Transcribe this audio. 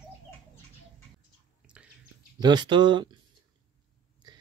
दोस्तों।